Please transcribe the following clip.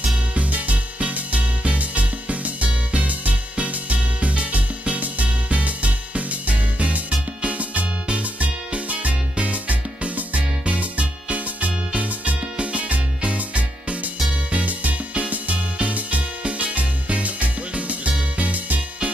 Bueno que se.